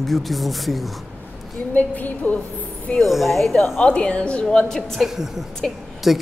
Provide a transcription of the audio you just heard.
Beautiful figure. You make people feel, right? The audience want to take. Take.